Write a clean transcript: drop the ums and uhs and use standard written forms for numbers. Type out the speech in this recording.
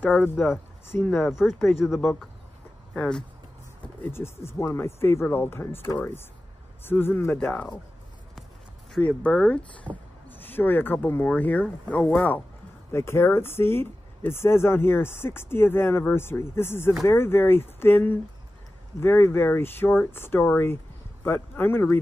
Seen the first page of the book, and it just is one of my favorite all-time stories. Susan Madow. Tree of Birds. Show you a couple more here. Oh, well. The Carrot Seed. It says on here, 60th anniversary. This is a very, very thin, very, very short story, but I'm going to read